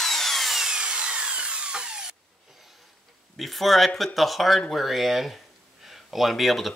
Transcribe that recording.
Before I put the hardware in, I want to be able to